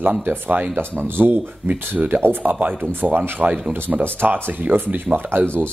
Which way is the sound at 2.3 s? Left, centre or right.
Right.